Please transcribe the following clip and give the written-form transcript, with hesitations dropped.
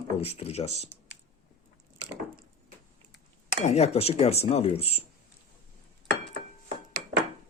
Oluşturacağız. Yani yaklaşık yarısını alıyoruz.